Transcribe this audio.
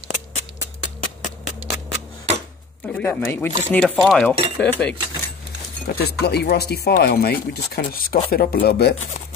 Look at that, mate. We just need a file. Perfect. Got this bloody rusty file, mate. We just kind of scuff it up a little bit.